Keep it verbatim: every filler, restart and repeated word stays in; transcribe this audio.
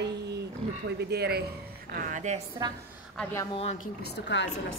Come puoi vedere a destra abbiamo anche in questo caso la